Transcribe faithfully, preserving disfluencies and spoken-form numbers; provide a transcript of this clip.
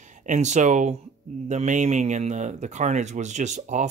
And so the maiming and the, the carnage was just awful.